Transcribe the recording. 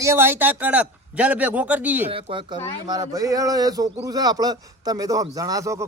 એ વાહી તાર કડક જલ ભેગો કરી દઈએ. અરે કોઈ કરવું નહીં મારા ભાઈ, હેડો, એ છોકરું છે આપણે, તમે તો સમજણા છો કે.